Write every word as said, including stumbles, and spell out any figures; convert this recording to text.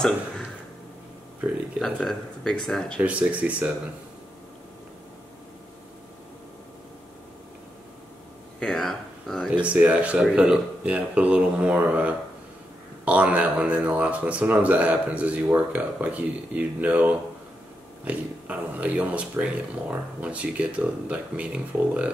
Pretty good. That's a, that's a big snatch. Here's sixty-seven. Yeah. Uh, You see, actually, I put a, yeah, I put a little more uh, on that one than the last one. Sometimes that happens as you work up. Like you, you know, like you, I don't know, you almost bring it more once you get to like meaningful lift.